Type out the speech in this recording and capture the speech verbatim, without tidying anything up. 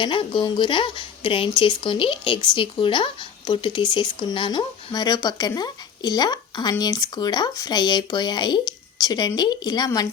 గోంగూర grind చేసుకొని ఎగ్స్ని కూడా పొట్టు తీసేసుకున్నాను. మరో పక్కన ఇలా ఆనియన్స్ కూడా ఫ్రై అయిపోయాయి చూడండి. ఇలా మంట.